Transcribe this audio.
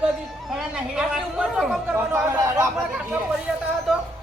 બધી. પણ નહીં આટલી ઉંમર તો કામ કરવાનું આવે. આપણે ખાટલા પડી જતા હતો.